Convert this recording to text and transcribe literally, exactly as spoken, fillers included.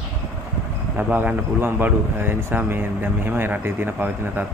ලබා ගන්න පුළුවන් බඩු. ඒ නිසා මේ දැන් මෙහෙමයි රටේ තියෙන පවතින තත්ත්වය.